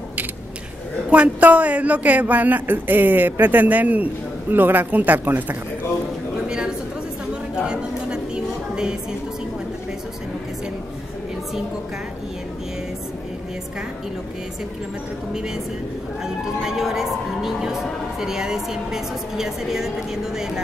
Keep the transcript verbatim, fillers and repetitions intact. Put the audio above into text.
¿Cuánto es lo que van a, eh, pretenden lograr juntar con esta carrera? Pues mira, nosotros estamos requiriendo un donativo de ciento cincuenta pesos en lo que es el, el cinco K y el diez, el diez K, y lo que es el kilómetro de convivencia, adultos mayores y niños sería de cien pesos, y ya sería dependiendo de la